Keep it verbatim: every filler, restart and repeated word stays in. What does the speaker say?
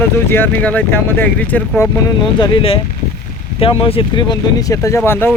जो जी आर निघाला आहे, त्यामध्ये ॲग्रिकल्चर क्रॉप म्हणून नोंद झालेली आहे. त्यामुळे शेतकरी बंधूंनी शेताच्या बांधावर.